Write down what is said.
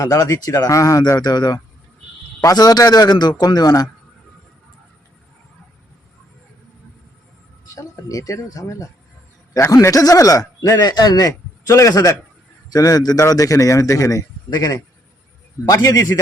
দাঁড়া দিচ্ছি, দাঁড়া। হ্যাঁ হ্যাঁ, দাও দাও দাও। 5000 টাকা দেবা কিন্তু, কম দিবা না। শালা নেটেরও ঝামেলা। এখন নেটের ঝামেলা? নে নে, এ, নে, চলে গেছে দেখ। চলে, দাঁড়াও, দেখে নেই, আমি দেখে নেই। দেখে নে, পাঠিয়ে দিয়েছি।